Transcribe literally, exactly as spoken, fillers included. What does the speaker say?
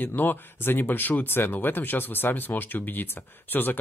Но за небольшую цену. В этом сейчас вы сами сможете убедиться. Все.